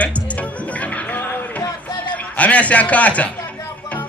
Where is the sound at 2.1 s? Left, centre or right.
Left.